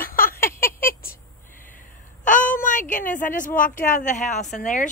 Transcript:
Oh my goodness, I just walked out of the house and there's